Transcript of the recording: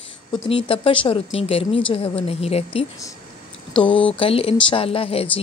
उतनी तपश और उतनी गर्मी जो है वो नहीं रहती। तो कल इंशाअल्लाह है जी।